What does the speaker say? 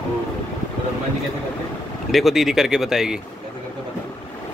देखो दीदी करके बताएगी।